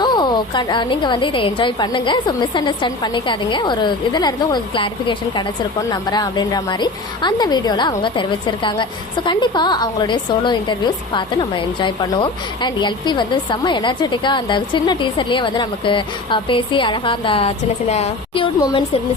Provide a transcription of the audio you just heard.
நீங்கள் வந்து இதை என்ஜாய் பண்ணுங்க. So miss understand பண்ணிக்காதீங்க. ஒரு இதுல இருந்து உங்களுக்கு கிளாரிஃபிகேஷன் கிடைச்சிருக்கும்னு நம்புறேன் அப்படின்ற மாதிரி அந்த வீடியோவில் அவங்க தெரிவிச்சிருக்காங்க. ஸோ கண்டிப்பாக அவங்களுடைய சோலோ இன்டர்வியூஸ் பார்த்து நம்ம என்ஜாய் பண்ணுவோம். அண்ட் எல்பி வந்து செம்ம எனர்ஜெட்டிக்காக அந்த சின்ன டீசர்லேயே வந்து நமக்கு பேசி அழகாக அந்த சின்ன சின்ன கியூட் மூமெண்ட்ஸ் இருந்துச்சு.